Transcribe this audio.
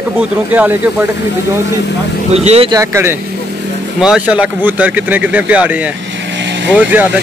कबूतरों के आले के ऊपर रखनी थी कौन सी, तो ये चेक करें माशाल्लाह कबूतर कितने कितने प्यारे हैं, बहुत ज़्यादा।